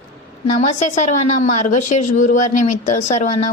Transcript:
नमस्ते सर्वांना, मार्गशीर्ष गुरुवार निमित्त सर्वांना.